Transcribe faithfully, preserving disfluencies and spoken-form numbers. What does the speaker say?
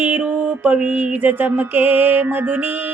रूप वीज चमके मधुनी.